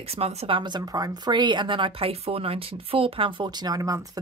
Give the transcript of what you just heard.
6 months of Amazon Prime free, and then I pay £4.49 a month for